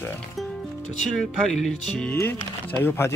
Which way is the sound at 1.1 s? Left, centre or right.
Centre.